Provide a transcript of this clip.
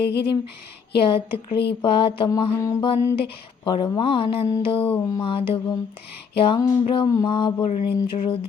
গিরিম যৎকৃপা তমহং Vande Paramananda মাধবম। Young Brahma বরুণেন্দ্র।